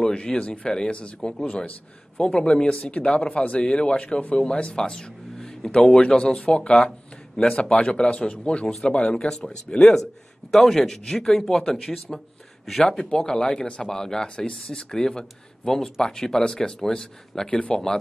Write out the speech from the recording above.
Analogias, inferências e conclusões. Foi um probleminha assim que dá para fazer ele, eu acho que foi o mais fácil. Então hoje nós vamos focar nessa parte de operações com conjuntos, trabalhando questões, beleza? Então, gente, dica importantíssima, já pipoca like nessa bagaça aí, se inscreva, vamos partir para as questões naquele formato.